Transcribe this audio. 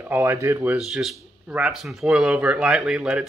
All I did was just wrap some foil over it lightly, let it